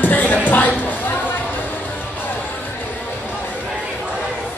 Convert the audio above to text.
Pay the piper.